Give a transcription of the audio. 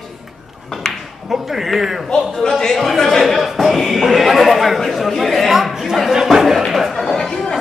本当に。